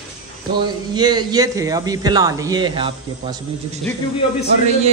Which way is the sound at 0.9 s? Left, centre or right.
Centre.